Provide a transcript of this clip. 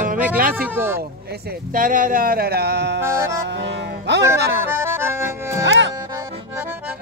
Chamamé clásico, ese tarararara. ¡Vámonos! ¡Vámonos!